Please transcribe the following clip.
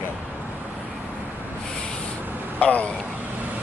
Oh.